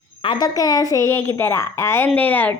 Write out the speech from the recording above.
അതൊക്കെ ഞാൻ ശരിയാക്കി തരാം. അതെന്തേലും.